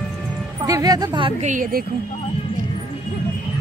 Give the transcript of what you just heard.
दिव्या तो भाग गई है, देखो।